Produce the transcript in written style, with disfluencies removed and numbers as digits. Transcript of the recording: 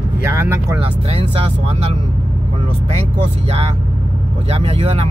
Y ya andan con las trenzas o andan con los pencos y ya, pues ya me ayudan a